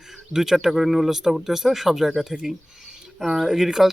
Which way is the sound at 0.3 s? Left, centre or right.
Centre.